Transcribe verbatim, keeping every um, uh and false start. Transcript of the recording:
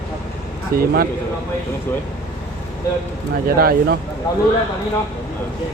สี่มัด สวย เดิน น่าจะได้อยู่เนาะ เรารู้แล้วตอนนี้เนาะ